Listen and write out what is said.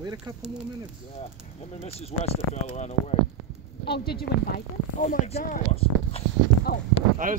Wait a couple more minutes. Yeah, him and Mrs. Westerfeld are on the way. Oh, did you invite them? Oh my God. Yes, of course. Oh. I was.